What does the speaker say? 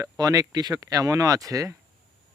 অনেক কৃষক এমনও আছে।